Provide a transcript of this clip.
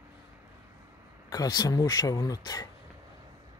Kad sam ušao unutra.